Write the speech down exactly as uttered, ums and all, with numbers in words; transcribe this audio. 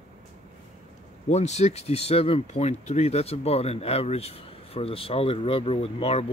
one sixty-seven point three, that's about an average for the solid rubber with marble.